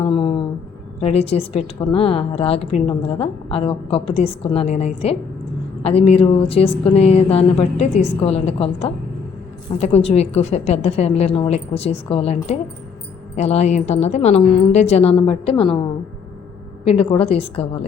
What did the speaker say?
మనము రెడీ చేసి పెట్టుకున్న రాగి పిండి ఉంది కదా, అది ఒక కప్పు తీసుకున్నా నేనైతే. అది మీరు చేసుకునే దాన్ని బట్టి తీసుకోవాలండి కొలత. అంటే కొంచెం ఎక్కువ పెద్ద ఫ్యామిలీ ఉన్న వాళ్ళు ఎక్కువ చేసుకోవాలంటే ఎలా ఏంటన్నది మనం ఉండే జనాన్ని బట్టి మనం పిండి కూడా తీసుకోవాలి.